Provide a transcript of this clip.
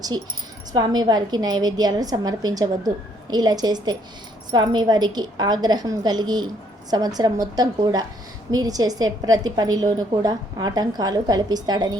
స్వామివారికి నైవేద్యాలను సమర్పించవద్దు. ఇలా చేస్తే స్వామివారికి ఆగ్రహం కలిగి సంవత్సరం మొత్తం కూడా మీరు చేసే ప్రతి పనిలోనూ కూడా ఆటంకాలు కల్పిస్తాడని.